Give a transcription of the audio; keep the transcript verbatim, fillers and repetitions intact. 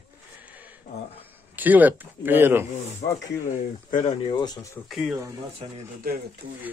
A Kile pero. Dva kile, peran je osamsto kila, bacanje do devet uvijek.